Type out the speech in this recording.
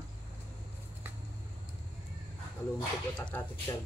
Kalau untuk otak-atik.